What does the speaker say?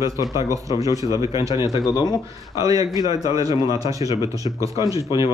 Inwestor tak ostro wziął się za wykańczanie tego domu, ale jak widać zależy mu na czasie, żeby to szybko skończyć, ponieważ